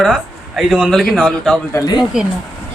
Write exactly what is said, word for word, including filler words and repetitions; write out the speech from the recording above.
కూడా ఐదు వందలకి నాలుగు టాపులు తల్లి. ఓకేనా.